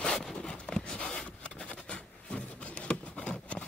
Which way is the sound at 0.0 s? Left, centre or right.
Centre.